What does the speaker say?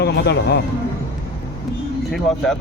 ಮಾತಾಡು. ಹಾಂ. ಶ್ರೀನಿವಾಸ್.